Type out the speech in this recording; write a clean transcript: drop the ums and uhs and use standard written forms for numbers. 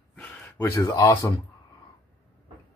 which is awesome.